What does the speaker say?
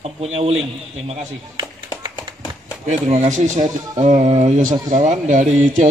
Empunya Wuling. Terima kasih. Oke, terima kasih. Saya Yosef Irawan dari CO.